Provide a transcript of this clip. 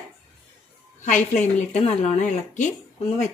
High ഫ്ലെയിമിലിട്ട് നല്ലോണം ഇളക്കി ഒന്ന്.